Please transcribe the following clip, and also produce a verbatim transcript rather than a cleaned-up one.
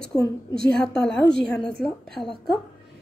تكون جهة طالعه وجهه نازله بحال هكا.